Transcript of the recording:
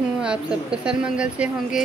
हूँ आप सब कुशल मंगल से होंगे।